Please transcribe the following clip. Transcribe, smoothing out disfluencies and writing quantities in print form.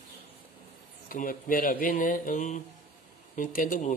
Como é a primeira vez, né? Eu não entendo muito.